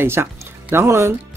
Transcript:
一下，然后呢？